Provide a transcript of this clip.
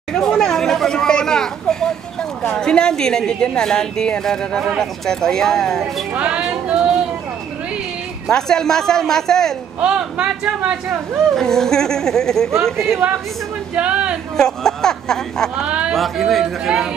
Teka muna, wala pa si Peggy. Si Nandi, nandiyan dyan na. Nandi, rararara, kompleto. Ayan. 1, 2, 3. Muscle, muscle, muscle. Oh, macho, macho. Waki, waki naman dyan. 1, Waki na, hindi na kailangan.